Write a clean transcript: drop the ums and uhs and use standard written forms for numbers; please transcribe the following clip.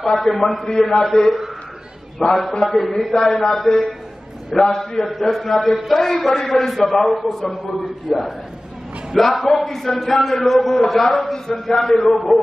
भाजपा के मंत्री के नाते, भाजपा के नेता के नाते, राष्ट्रीय अध्यक्ष नाते कई बड़ी बड़ी सभाओं को संबोधित किया है। लाखों की संख्या में लोग हो, हजारों की संख्या में लोग हो।